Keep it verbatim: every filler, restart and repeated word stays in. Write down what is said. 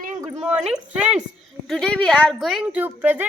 Good morning, friends. Today we are going to present.